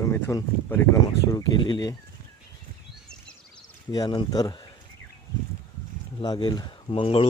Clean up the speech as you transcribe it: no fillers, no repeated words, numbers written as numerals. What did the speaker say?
इथून परिक्रमा सुरू केलेली आहे. यानंतर लागेल मंगळूर.